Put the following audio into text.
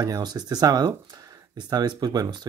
Acompañados este sábado. Esta vez, pues bueno, estoy